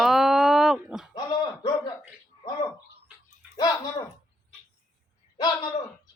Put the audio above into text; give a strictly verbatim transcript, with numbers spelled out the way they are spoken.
อก นอนลงลุกนอนลง ย่านอนลง ย่านอนลง